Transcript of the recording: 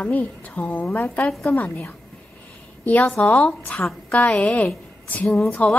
정말 깔끔하네요. 이어서 작가의 증서와